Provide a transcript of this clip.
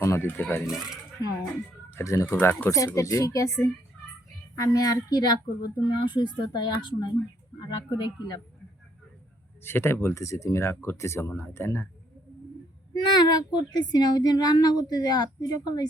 ফোনও দিতে পারি না। ও। এর জন্য খুব রাগ করছো বুঝি? আচ্ছা, তো ঠিক আছে, আমি আর কি রাগ করবো, তুমি অসুস্থ তাই আসো নাই, আর রাগ করে কি লাভ? সেটাই বলতেছি, তুমি রাগ করতেছো মনে হয়, তাই না? না, রাগ করতেছি না, ওই দিন রান্না করতে যে হাত পুড়ে ফেলাইছি।